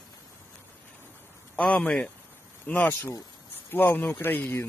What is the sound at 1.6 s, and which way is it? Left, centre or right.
Speech, left.